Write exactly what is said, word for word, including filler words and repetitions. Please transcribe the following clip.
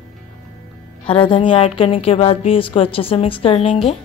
हरा धनिया ऐड करने के बाद भी इसको अच्छे से मिक्स कर लेंगे।